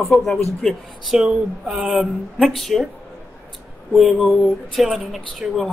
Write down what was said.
I thought that wasn't clear. So next year, we will, tail end of next year, we'll